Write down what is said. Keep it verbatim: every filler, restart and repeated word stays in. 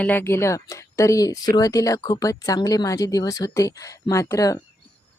गेलं तरी सुरुवातीला खूपच चांगले माझे दिवस होते. मात्र.